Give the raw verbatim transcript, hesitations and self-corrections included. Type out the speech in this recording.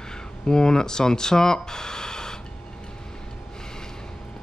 Walnuts on top.